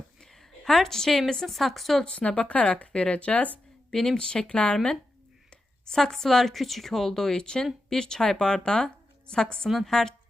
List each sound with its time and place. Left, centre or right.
0.2 s a sound: centre
1.3 s speech: centre
2.0 s speech: left
3.9 s speech: centre
5.9 s a woman's voice: centre
9.7 s speech: centre